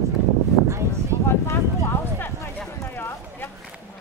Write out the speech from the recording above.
Og hold bare god afstand, når I stiller jer op. Ja.